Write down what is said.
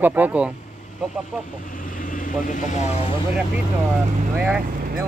Poco a poco. Poco a poco. Porque como vuelvo y repito, no es